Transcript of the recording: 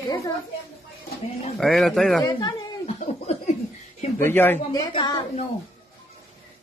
Ay, la tayo la. Dayjay. No.